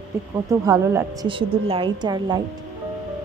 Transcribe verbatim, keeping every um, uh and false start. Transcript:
কত ভালো লাগছে, শুধু লাইট আর লাইট।